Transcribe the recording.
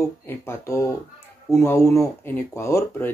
Empató 1-1 en Ecuador, pero